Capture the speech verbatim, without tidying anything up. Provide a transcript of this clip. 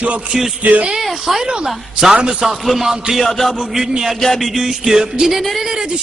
Çok küstüm. Ee hayrola? Sarımsaklı mantıya da bugün yerde bir düştüm. Yine nerelere düştün?